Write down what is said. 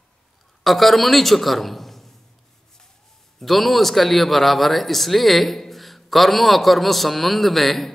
अकर्मणि च कर्म, दोनों इसका लिए बराबर है। इसलिए कर्म अकर्म संबंध में।